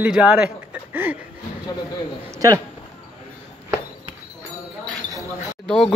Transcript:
जा रहे। चलो दो।